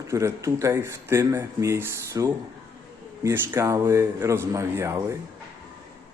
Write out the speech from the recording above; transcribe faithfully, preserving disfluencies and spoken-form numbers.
Które tutaj w tym miejscu mieszkały, rozmawiały.